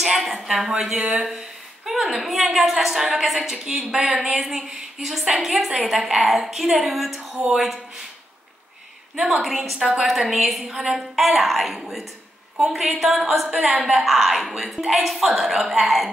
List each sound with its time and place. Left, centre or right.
0.0 s a woman's voice: centre
0.7 s a woman's voice: centre
9.2 s a woman's voice: centre